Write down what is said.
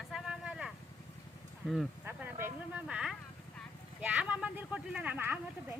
ಹೊಸ ಮಾಮ ಅಲ್ಲ. ಪಾಪ ನಮ್ಮ ಬೆಂಗಳೂರು ಮಾಮ ಯಾವ ಮಾಮಂದಿರು ಕೊಟ್ಟಿಲ್ಲ. ನಮ್ಮ ಮಾಮ ಮತ್ತು.